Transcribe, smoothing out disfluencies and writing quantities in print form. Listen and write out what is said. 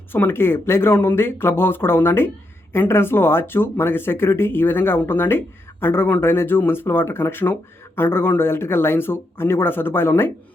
So మనకి play ground ఉంది, club house కూడా ఉందండి. ఎంట్రన్స్లో ఆర్చు, మనకి సెక్యూరిటీ ఈ విధంగా ఉంటుందండి. Underground drainage, municipal water connection, underground electrical lines అన్నీ కూడా సదుపాయాలు ఉన్నాయి.